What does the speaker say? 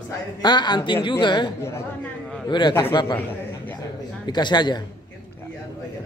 Ah, anting juga ya. Udah, tidak apa-apa. Dikasih aja.